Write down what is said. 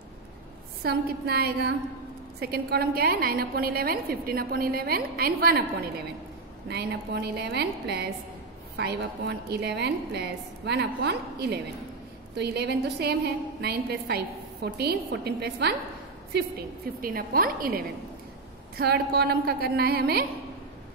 सम कितना आएगा? Second column क्या है? 9 upon 11, 15 upon 11 and 1 upon 11। 9 upon 11 plus 5 upon 11 plus 1 upon 11। तो 11 तो सेम है, 9 plus 5 14, 14 plus 1 15, 15 upon 11। Third column का करना है हमें।